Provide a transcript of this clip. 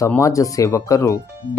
ಸಮಾಜ ಸೇವಕರು.